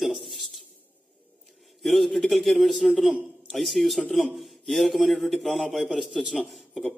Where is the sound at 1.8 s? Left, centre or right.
Centre.